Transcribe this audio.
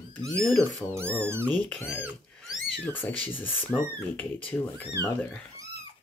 Beautiful little Mique. She looks like she's a smoke Mique too, like her mother.